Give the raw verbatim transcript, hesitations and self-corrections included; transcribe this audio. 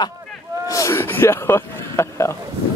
Yeah, what the hell?